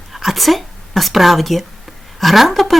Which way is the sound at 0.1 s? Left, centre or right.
Centre.